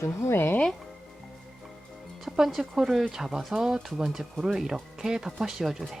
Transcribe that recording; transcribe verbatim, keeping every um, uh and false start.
준 후에 첫 번째 코를 잡아서 두 번째 코를 이렇게 덮어 씌워주세요.